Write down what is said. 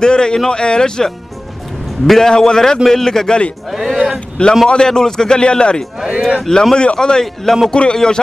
Deere inoo eelasha bilaaha wadareed meelilika gali. Lama oday dhul iska gali yalaari. Lamadii oday lama kuri iyo.